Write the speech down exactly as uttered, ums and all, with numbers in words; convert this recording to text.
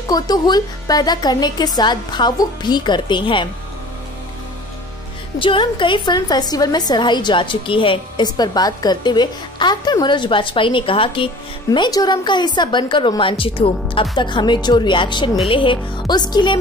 कौतूहल पैदा करने के साथ भावुक भी करते हैं। जोरम कई फिल्म फेस्टिवल में सराही जा चुकी है। इस पर बात करते हुए एक्टर मनोज बाजपेयी ने कहा कि मैं जोरम का हिस्सा बनकर रोमांचित हूँ। अब तक हमें जो रिएक्शन मिले हैं उसके लिए।